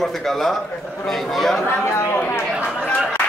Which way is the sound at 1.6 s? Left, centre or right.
Left.